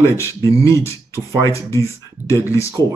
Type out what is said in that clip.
The need to fight this deadly scourge.